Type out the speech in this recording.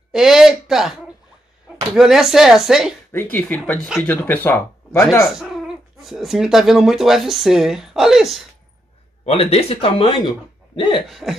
Eita! Que violência é essa, hein? Vem aqui, filho, pra despedir do pessoal. Vai dar. Esse menino tá vendo muito UFC, hein? Olha isso. Olha, desse tamanho, né?